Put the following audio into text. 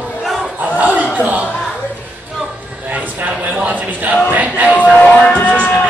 America. Yeah, he's got it where he wants him. He's got bent. That is a hard position to be.